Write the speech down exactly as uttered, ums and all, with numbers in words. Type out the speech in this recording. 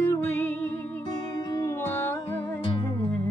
In my